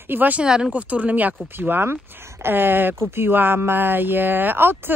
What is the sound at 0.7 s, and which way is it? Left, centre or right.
Speech, right.